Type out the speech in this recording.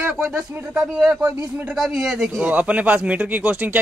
कोई 10 मीटर का भी है, कोई 20 मीटर का भी है। देखिए तो अपने पास मीटर की कॉस्टिंग क्या?